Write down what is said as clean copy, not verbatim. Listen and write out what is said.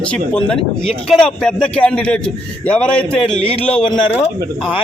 Chip ఉందని ఇక్కడ పెద్ద క్యాండిడేట్ ఎవరైతే లీడ్లో ఉన్నారో.